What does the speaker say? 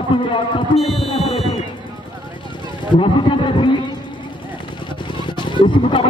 काफी experience referee, assistant referee इस मुकाबले।